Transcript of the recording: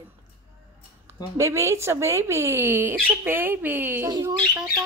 Baby, it's a baby. It's a baby. So you want Tata?